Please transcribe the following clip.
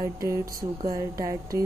Carbohydrate, sugar, dietary.